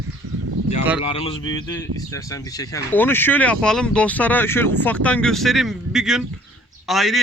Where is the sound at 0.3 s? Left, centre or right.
Right.